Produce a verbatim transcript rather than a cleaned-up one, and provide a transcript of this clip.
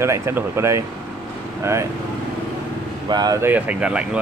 Nước lạnh sẽ đổ qua đây. Đấy. Và đây là thành dàn lạnh luôn.